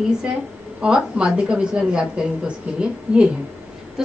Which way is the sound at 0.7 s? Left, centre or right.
Centre.